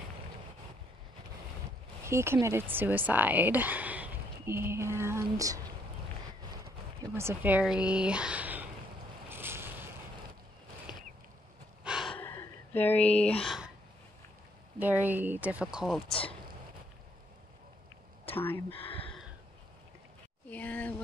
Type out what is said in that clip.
He committed suicide, and it was a very, very, very difficult time. Yeah,